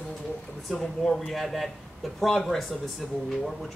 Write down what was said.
The Civil War, we had that, the progress of the Civil War, which